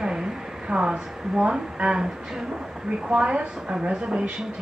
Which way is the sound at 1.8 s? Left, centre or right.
Right.